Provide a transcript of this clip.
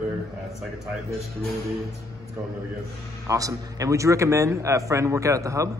It's like a tight-knit community. It's going really good. Awesome. And would you recommend a friend work out at the Hub?